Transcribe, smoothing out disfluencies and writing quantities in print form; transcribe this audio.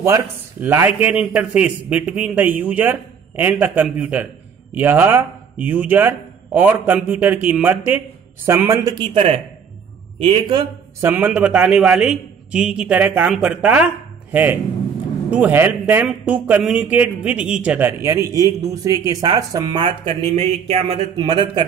Works like an interface between the user and the computer. यह user और computer के मध्य संबंध की तरह, एक संबंध बताने वाली चीज की तरह काम करता है। To help them to communicate with each other, यानी एक दूसरे के साथ संवाद करने में ये क्या मदद करता।